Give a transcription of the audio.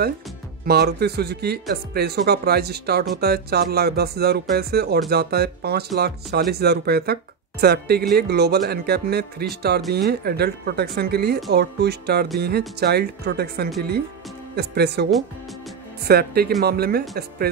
Maruti Suzuki espresso का price start होता है 4,10,000 रुपये से और जाता है 5,40,000 रुपये तक। सेफ्टी के लिए ग्लोबल एनकैप ने 3 स्टार दिए हैं एडल्ट प्रोटेक्शन के लिए और 2 स्टार दिए हैं चाइल्ड प्रोटेक्शन के लिए एस्प्रेसो को। सेफ्टी के मामले में।